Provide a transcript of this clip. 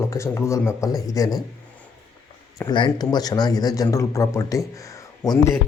Location Google ಮ್ಯಾಪಲ್ಲೇ ಇದೇನೆ. Land ತುಂಬ ಚೆನ್ನಾಗಿದೆ, ಜನರಲ್ ಪ್ರಾಪರ್ಟಿ. 1 ಎಕರೆ.